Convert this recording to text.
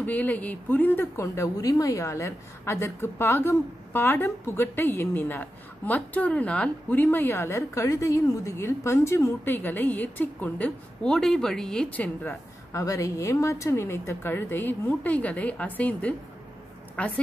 வேலையை புரிந்து கொண்ட உரிமையாளர் அதற்கு பாடம் புகட்ட எண்ணினார். மற்றொரு நாள் உரிமையாளர் கழுதையின் முதுகில் பஞ்சு மூட்டைகளை ஏற்றிக்கொண்டு ஓடை வழியே சென்றார். அவரை ஏமாற்ற நினைத்த கழுதை மூட்டைகளை அசைந்து.